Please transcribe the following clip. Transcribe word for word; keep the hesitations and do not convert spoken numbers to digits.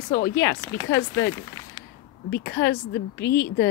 So yes, because the because the bee the.